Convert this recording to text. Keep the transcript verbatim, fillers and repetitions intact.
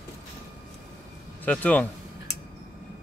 Ça tourne.